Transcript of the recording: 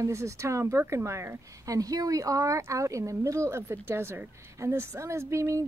This is Tom Birkenmeyer, and here we are out in the middle of the desert, and the sun is beaming